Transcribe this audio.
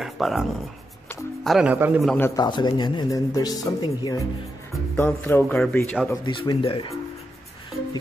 Parang, I don't know, parang di mo na ako natatakot sa ganyan. And then there's something here. Don't throw garbage out of this window. Hindi.